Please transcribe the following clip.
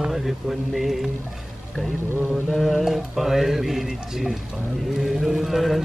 പൊന്നേ കൈതോല പായ വിരിച്ച്.